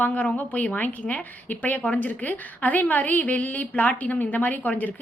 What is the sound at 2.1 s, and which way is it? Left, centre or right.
A woman's voice, left.